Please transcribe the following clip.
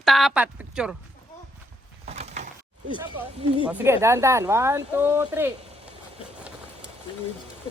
Taapat, picture. O sige, dahan-dahan. 1, 2, 3.